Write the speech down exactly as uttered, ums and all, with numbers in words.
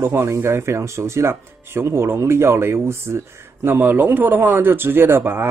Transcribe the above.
的话呢，应该非常熟悉了，雄火龙利奥雷乌斯。那么龙头的话呢，就直接的把它。